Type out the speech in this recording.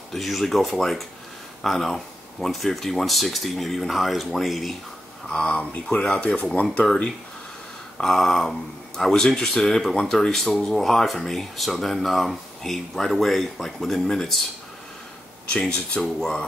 They usually go for like, I don't know, 150, 160, maybe even high as 180. He put it out there for 130. I was interested in it, but 130 still was a little high for me. So then he right away, like within minutes, changed it to